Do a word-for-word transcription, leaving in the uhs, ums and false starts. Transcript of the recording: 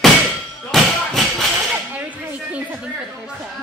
Every time he cleans something for the first time.